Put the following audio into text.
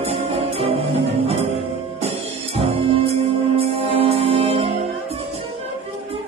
(no speech)